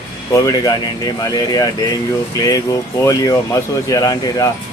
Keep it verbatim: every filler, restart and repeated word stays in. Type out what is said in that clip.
Covid కానివ్వండి, malaria, dengue, plague, polio, మసూచి ఎలాంటి రా-